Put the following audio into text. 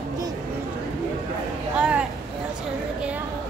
Alright, now time to get out.